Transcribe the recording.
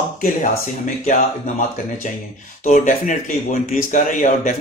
के लिहाज से हमें क्या इकदाम करने चाहिए, तो डेफिनेटली वो इंक्रीज कर रही है और।